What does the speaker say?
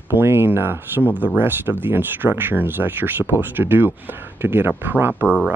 Explain some of the rest of the instructions that you're supposed to do to get a proper